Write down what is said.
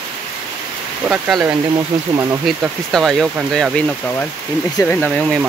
Por acá le vendemos un su manojito. Aquí estaba yo cuando ella vino, cabal. Y me dice, véndame un mi.